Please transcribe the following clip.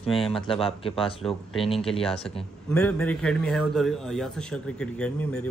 में मतलब आपके पास लोग ट्रेनिंग के लिए आ सकें? मेरी एकेडमी है उधर, यासर शाह क्रिकेट एकेडमी मेरी।